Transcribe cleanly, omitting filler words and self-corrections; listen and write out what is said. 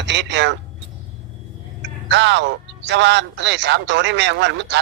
ติดเนี่ย 9 แต่ว่าเลขสามตัวนี่แม่งวดมันตัด